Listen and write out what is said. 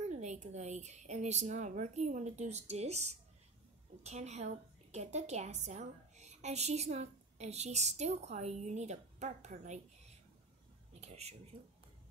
Like, and it's not working, you want to do this. It can help get the gas out. And she's not, and she's still quiet. You need to burp her, like, I can show you.